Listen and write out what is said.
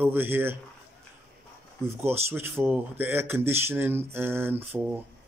Over here, we've got a switch for the air conditioning and for